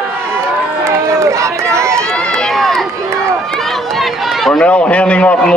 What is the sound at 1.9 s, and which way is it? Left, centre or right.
Run, centre.